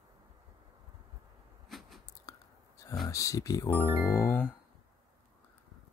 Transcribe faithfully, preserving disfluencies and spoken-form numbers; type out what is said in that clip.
자, 십이, 오.